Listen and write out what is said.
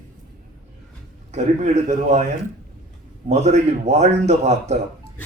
கரிமேடு கருவாயன் மதுரையில் வாழ்ந்த பாத்திரம்.